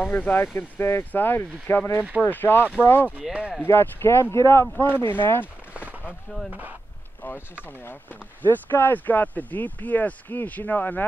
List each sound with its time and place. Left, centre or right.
0.1 s speech: left
3.2 s speech: centre
3.6 s speech: left
4.8 s speech: left
5.7 s a sound: right
7.8 s speech: left